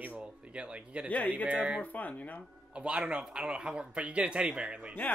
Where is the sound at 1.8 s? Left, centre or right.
Left.